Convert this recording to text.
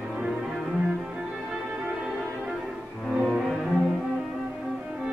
(no speech)